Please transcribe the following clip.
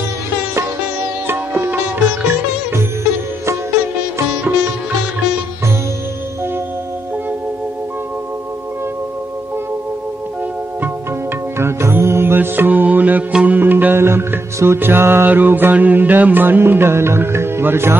कदम्बसूनकुण्डलं सुचारुगण्डमण्डलं।